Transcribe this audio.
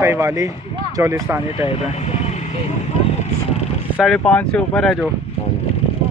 वाली चोलिस्तानी टाइप है, 5.5 से ऊपर है जो।